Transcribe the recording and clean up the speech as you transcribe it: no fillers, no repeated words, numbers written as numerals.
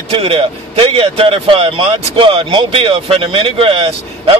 Through there. They get 35 Mod Squad Mobile from the mini grass.